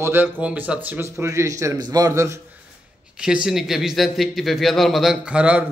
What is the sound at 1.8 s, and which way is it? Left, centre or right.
Speech, right.